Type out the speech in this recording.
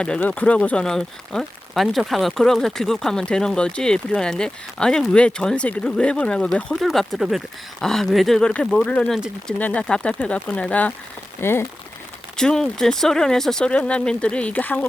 그러고서는 만족하고 그러고서 귀국하면 되는 거지. 그러는데 아니 왜 전 세계를 왜 보내고 왜 호들갑들을 왜, 아 왜들 그렇게 모르는지 진짜 나 답답해갖고 내가. 예? 소련에서 소련 난민들이 이게 한국.